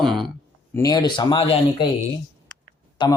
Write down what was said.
నేడు సమాజానికై తమ.